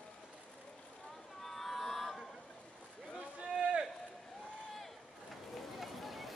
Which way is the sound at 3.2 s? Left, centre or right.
Right.